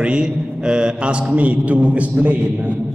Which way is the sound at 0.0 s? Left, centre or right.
Centre.